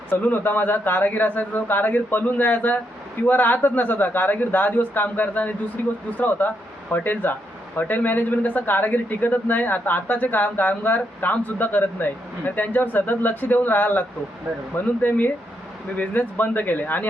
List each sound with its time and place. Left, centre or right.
0.1 s speech: left
16.0 s speech: left